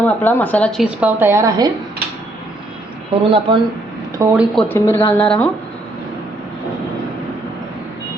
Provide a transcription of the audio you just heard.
आपला मसाला चीज पाव तयार आहे. वरून आपण थोडी कोथिंबीर घालणार आहोत.